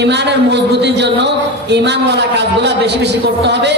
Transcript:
ইমানের মজবুতির জন্য ইমানওয়ালা কাজগুলা বেশি বেশি করতে হবে।